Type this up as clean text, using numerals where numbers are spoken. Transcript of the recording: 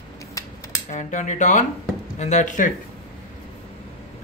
And turn it on, and that's it.